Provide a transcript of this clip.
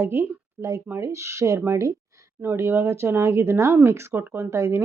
Like ಮಾಡಿ, share ಮಾಡಿ. ನೋಡಿ, ಇವಾಗ ಚೆನ್ನಾಗಿ ಇದನ್ನು ಮಿಕ್ಸ್ ಕೊಟ್ಕೊತಾ ಇದ್ದೀನಿ.